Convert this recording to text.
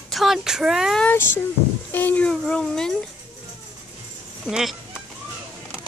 Todd Crash and Andrew Roman. Nah.